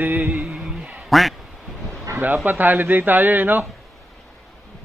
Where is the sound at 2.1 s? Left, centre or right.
Right.